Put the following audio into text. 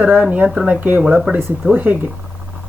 ನಿಯಂತ್ರಣಕ್ಕೆ ಒಳಪಡಿಸಿತು ಹೇಗೆ?